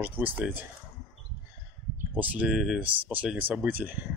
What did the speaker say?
Может выстоять после последних событий.